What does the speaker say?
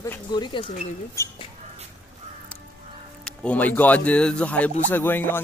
गोरी कैसे हो गई? Oh my god, there is a Hayabusa going on.